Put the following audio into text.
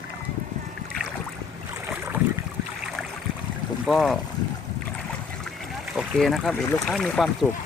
ผมก็ โอเคนะครับเห็นลูกค้ามีความสุข